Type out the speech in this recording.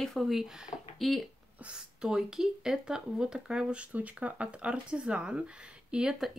Шлейфовый и стойкий. Это вот такая вот штучка от Artisan. И это